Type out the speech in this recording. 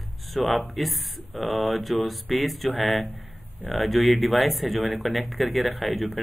सो आप इस जो स्पेस जो है, जो ये डिवाइस है जो मैंने कनेक्ट करके रखा है, जो।